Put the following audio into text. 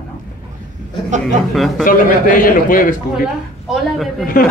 Solamente ella lo puede descubrir. Hola, hola, bebé.